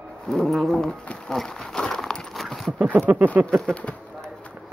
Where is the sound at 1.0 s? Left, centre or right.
Centre.